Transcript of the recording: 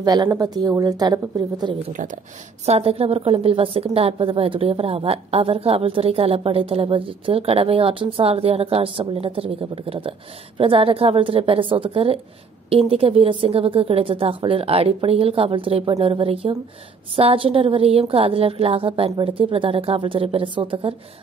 வெலன மத்திய ஊழல் தடுப்பு பிரிவு தெரிவித்துள்ளது. சந்தேக நபர் கொழும்பில் வசிக்கும் 40 வயதுடையவர் ஆவார். அவர் காவல்துறை களப்படை தளபதியில் கடமையாற்றும் சாரதியான கான்ஸ்டபிள் என தெரிவிக்கப்படுகிறது. பிரதான காவல்துறை பரிசோதகர் இந்திக வீரசிங்கவுக்கு கிடைத்த தகவலின் அடிப்படையில் காவல்துறை பெண் ஒருவரையும் சார்ஜென்ட் ஒருவரையும் காதலர்களாக பயன்படுத்தி பிரதான காவல்துறை பரிசோதகர்